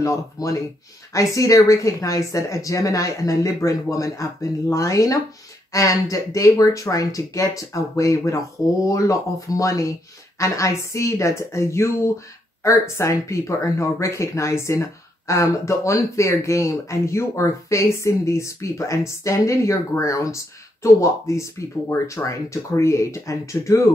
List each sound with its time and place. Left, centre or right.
0.0 s speech: left